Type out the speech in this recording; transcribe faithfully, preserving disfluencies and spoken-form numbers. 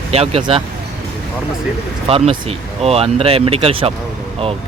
ಯಾವ ಕೆಲಸ? Pharmacy. Pharmacy. ಓ, ಅಂದರೆ medical shop. Okay.